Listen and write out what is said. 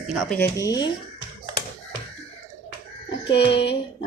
Tengok apa jadi. Okey.